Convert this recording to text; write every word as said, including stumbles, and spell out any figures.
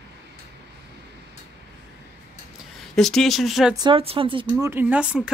Jetzt stehe ich schon seit zwanzig Minuten in nassen